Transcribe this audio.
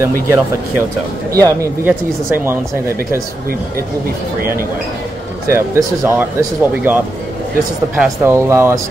Then we get off at Kyoto. Yeah, I mean, we get to use the same one on the same day because it will be for free anyway. So yeah, this is what we got. This is the pass that will allow us.